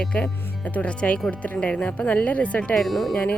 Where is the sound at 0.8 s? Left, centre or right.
Left.